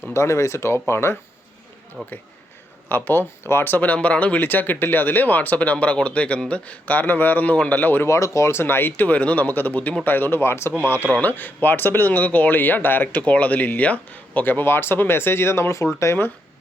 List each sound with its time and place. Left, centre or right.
0.1 s speech: left
2.0 s speech: centre
2.9 s speech: left
8.0 s speech: left
11.1 s speech: left